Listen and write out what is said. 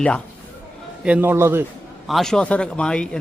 എന്നുള്ളത് ആശ്വാസകരമായി.